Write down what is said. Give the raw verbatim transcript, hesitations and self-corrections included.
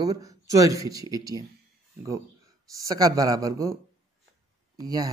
گوٚبُر ژورِ پھِرِ چھِ ایٹیٖن۔ گوٚو سُہ کَتھ برابر گوٚو؟ یہِ۔